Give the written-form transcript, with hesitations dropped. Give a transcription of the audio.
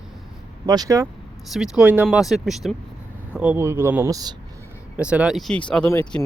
Başka Sweatcoin'den bahsetmiştim. O bu uygulamamız. Mesela 2x adım etkinliği.